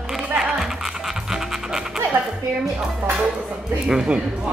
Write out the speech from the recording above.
We divide on. It's like a pyramid of bubbles or something.